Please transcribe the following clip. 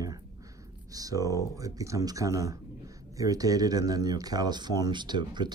So it becomes kind of irritated, and then your callus forms to protect.